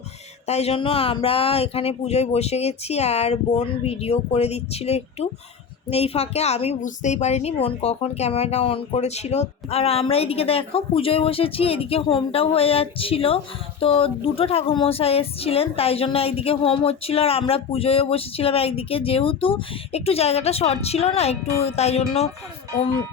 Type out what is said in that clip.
তাই জন্য আমরা এখানে পুজোয় বসে গেছি। আর বোন ভিডিও করে দিচ্ছিল একটু এই ফাঁকে, আমি বুঝতেই পারিনি বোন কখন ক্যামেরাটা অন করেছিল। আর আমরা এদিকে দেখো পুজোয় বসেছি, এদিকে হোমটাও হয়ে যাচ্ছিল। তো দুটো ঠাকুরমশাই এসেছিলেন, তাই জন্য একদিকে হোম হচ্ছিলো আর আমরা পুজোয়ও বসেছিলাম একদিকে। যেহেতু একটু জায়গাটা শর্ট ছিল না একটু, তাই জন্য।